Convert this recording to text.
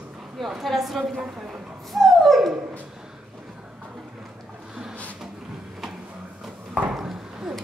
Jo, teraz robi na pewno. Fuj!